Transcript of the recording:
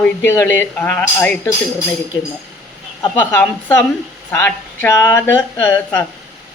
വിദ്യകളിൽ ആയിട്ട് തീർന്നിരിക്കുന്നു. അപ്പോൾ ഹംസം സാക്ഷാത്.